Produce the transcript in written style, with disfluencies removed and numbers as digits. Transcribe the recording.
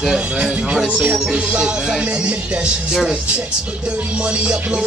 That, man. Heart and soul of this shit, man. Seriously. Checks, but dirty money, I blow.